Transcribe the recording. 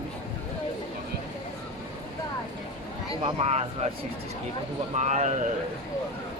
Hun var meget racistisk, Eva. Hun var meget.